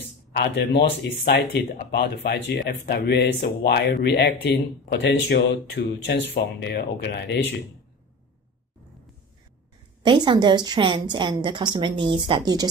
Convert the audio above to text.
Are the most excited about the 5G FWA while reacting potential to transform their organization. Based on those trends and the customer needs that you just